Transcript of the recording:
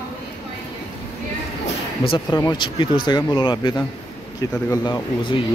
Biza прямой chiqib ketaversak ham bo'laveradi, bu yerdan ketadiganlar o'zi.